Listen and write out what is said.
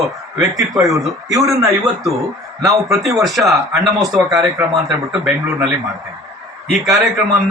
ವ್ಯಕ್ತಿತ್ವ ಇವ್ರದ್ದು. ಇವರನ್ನ ಇವತ್ತು ನಾವು ಪ್ರತಿ ವರ್ಷ ಅಣ್ಣಮಹೋತ್ಸವ ಕಾರ್ಯಕ್ರಮ ಅಂತ ಹೇಳ್ಬಿಟ್ಟು ಬೆಂಗಳೂರಿನಲ್ಲಿ ಮಾಡ್ತೇವೆ. ಈ ಕಾರ್ಯಕ್ರಮವನ್ನ.